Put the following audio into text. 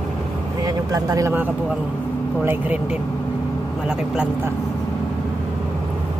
Ayan yung planta nila mga kabuang, kulay green din. Malaking planta.